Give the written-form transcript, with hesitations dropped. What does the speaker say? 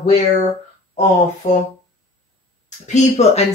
Aware of people and